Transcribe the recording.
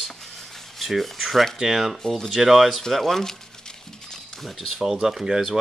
To track down all the Jedis for that one. That just folds up and goes away.